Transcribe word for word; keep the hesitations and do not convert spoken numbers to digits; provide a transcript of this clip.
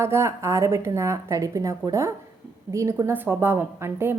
బాగా ఆరబెట్టిన తడిపినా కూడా దీనికి ఉన్న స్వభావం అంటే.